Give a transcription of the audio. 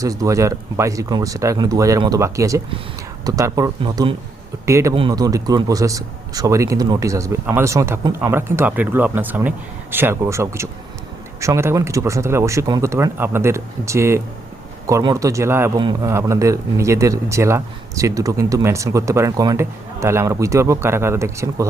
2022 recruitment, সেটা এখানে 2000-এর মতো বাকি আছে। তো তারপর নতুন টেট এবং নতুন রিক্রুটমেন্ট প্রসেস সবারই কিন্তু নোটিশ আসবে। আমাদের সঙ্গে থাকুন, আমরা কিন্তু আপডেটগুলো আপনার সামনে শেয়ার করবো সব কিছু। সঙ্গে থাকবেন। কিছু প্রশ্ন থাকলে অবশ্যই কমেন্ট করতে পারেন। আপনাদের যে কর্মরত জেলা এবং আপনাদের নিজেদের জেলা, সে দুটো কিন্তু মেনশন করতে পারেন কমেন্টে, তাহলে আমরা বুঝতে পারবো কারা কারা দেখছেন, কোথা।